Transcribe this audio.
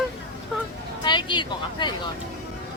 딸기일 것 같아, 이건.